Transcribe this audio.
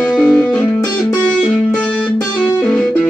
(no speech)